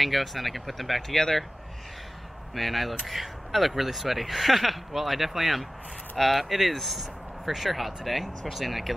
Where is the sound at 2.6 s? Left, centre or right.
Centre.